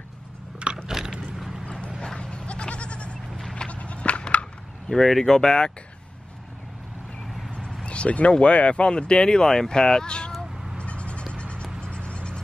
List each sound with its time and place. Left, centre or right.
0.8 s mechanisms: centre
2.1 s bleat: left
3.5 s sheep: left
5.0 s speech: centre
5.4 s speech: left
7.8 s speech: left
10.8 s bleat: left
11.3 s music: left